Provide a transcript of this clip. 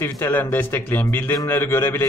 Aktivitelerini destekleyen, bildirimleri görebileceğiniz.